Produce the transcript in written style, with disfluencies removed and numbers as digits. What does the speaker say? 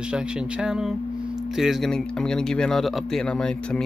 Construction channel. Today I'm gonna give you another update on my Tamiya.